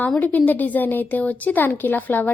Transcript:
మామిడి పిందె డిజైన్ అయితే వచ్చి దానికి ఇలా ఫ్లవర్.